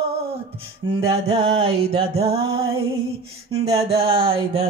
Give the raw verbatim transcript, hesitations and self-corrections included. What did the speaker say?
Да-дай, да-дай, да-дай, да.